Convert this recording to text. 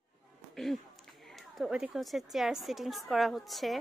তো ওইদিকে হচ্ছে চেয়ার সিটিংস করা হচ্ছে।